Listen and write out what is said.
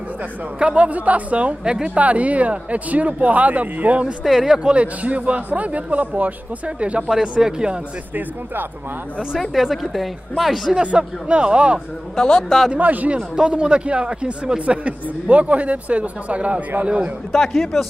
Acabou a visitação. É gritaria, é tiro, porrada, bomba, histeria coletiva. Proibido pela Porsche, com certeza. Já apareceu aqui antes. Não sei se tem esse contrato, mas... Eu certeza que tem. Imagina essa... Não, ó, tá lotado, imagina. Todo mundo aqui em cima de vocês. Boa corrida aí pra vocês, meus consagrados. Valeu. E tá aqui, pessoal.